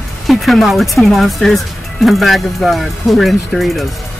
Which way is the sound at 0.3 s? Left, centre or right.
Centre.